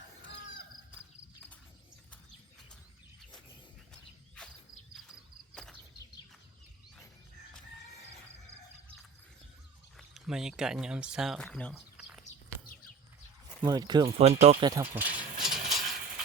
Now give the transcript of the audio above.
บรรยากาศยามเช้าพี่น้อง มืดครึ้มฝนตกแล้วทางพุ้น